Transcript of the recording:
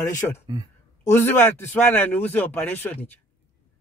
Operation. U ziba ati swana ni uze operation cha.